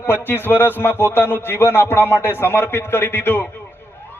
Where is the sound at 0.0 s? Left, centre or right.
Left.